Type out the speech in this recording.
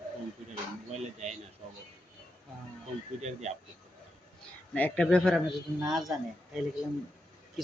কম্পিউটারে, মোবাইলে দেয় না সব, কম্পিউটার দিয়ে আপলোড করতে হয়। না, একটা ব্যাপার আপনি যদি না জানেন তাহলে গেলাম।